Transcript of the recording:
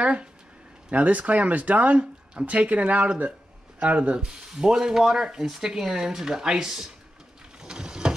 Now this clam is done. I'm taking it out of the boiling water and sticking it into the ice.